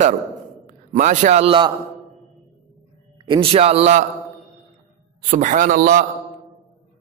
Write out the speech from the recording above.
Masha అల్లా, ఇన్షా అల్లా, సుబ్హాన్ అల్లా.